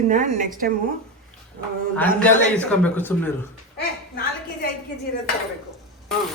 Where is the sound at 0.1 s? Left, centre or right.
Right.